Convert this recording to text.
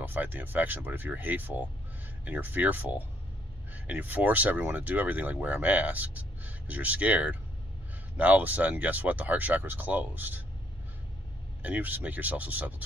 Fight the infection. But if you're hateful and you're fearful and you force everyone to do everything, like wear a mask because you're scared, now all of a sudden, guess what? The heart chakra is closed. And you make yourself susceptible.